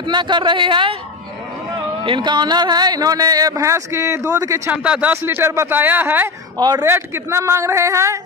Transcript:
कितना कर रही है? इनका ऑनर है, इन्होंने ये भैंस की दूध की क्षमता 10 लीटर बताया है और रेट कितना मांग रहे हैं?